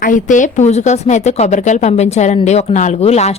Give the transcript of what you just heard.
అయితే పూజ కోసం అయితే కొబ్బరికాయలు పంపించారండి ఒక 4. లాస్ట్.